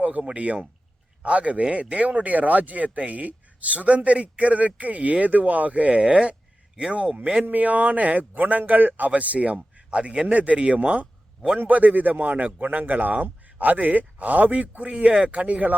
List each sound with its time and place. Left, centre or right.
0.0 s a man's voice: right
11.6 s a man's voice: right